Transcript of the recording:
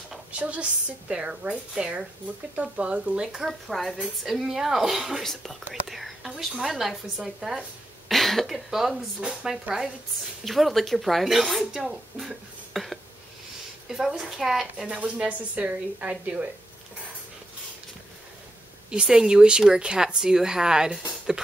She'll just sit there, right there, look at the bug, lick her privates, and meow. There's a bug right there. I wish my life was like that. Look at bugs, lick my privates. You want to lick your privates? No, I don't. If I was a cat and that was necessary, I'd do it. You saying you wish you were a cat so you had the